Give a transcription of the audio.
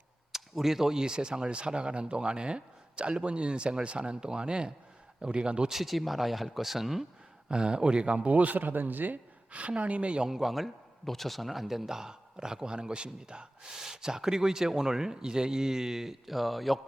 우리도 이 세상을 살아가는 동안에, 짧은 인생을 사는 동안에 우리가 놓치지 말아야 할 것은 우리가 무엇을 하든지 하나님의 영광을 놓쳐서는 안 된다라고 하는 것입니다. 자, 그리고 이제 오늘 이제 이